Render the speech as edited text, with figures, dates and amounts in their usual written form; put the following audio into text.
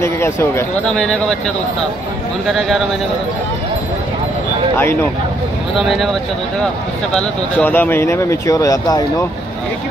के कैसे हो गए? 14 महीने का बच्चा दोस्ता, उनका 11 महीने का। I know. 14 महीने का बच्चा दोतेगा, उससे पहले 14 महीने में मेच्योर हो जाता है। I know.